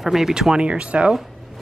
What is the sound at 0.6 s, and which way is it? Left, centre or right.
Speech, right.